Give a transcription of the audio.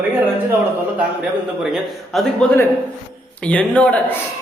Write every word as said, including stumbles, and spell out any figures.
போறீங்க, ரஞ்சிதாவோட தொல்லை தாங்க முடியாம இருந்த போறீங்க. அதுக்கு பதில் என்னோட.